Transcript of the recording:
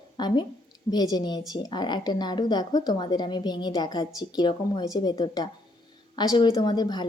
আমি ভেজে নিয়েছি। আর একটা নাড়ু দেখো তোমাদের আমি ভেঙে দেখাচ্ছি কীরকম হয়েছে ভেতরটা। আশা করি তোমাদের ভালো।